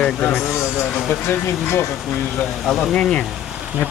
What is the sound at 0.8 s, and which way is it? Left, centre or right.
Speech, centre.